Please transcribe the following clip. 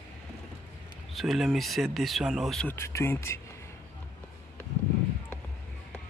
So let me set this one also to 20.